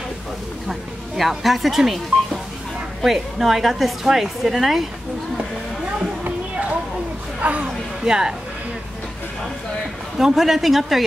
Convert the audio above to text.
Come on. Yeah, pass it to me. Wait, no, I got this twice, didn't I? No, we need to open it. Oh, yeah. Don't put nothing up there yet.